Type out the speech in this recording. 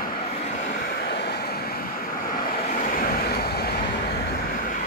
(no speech)